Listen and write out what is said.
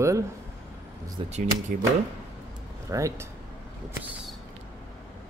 This is the tuning cable, right? Oops.